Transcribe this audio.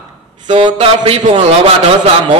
သိုဝ်တေႃးသီဖုံ လောဘ ဒေါသ မော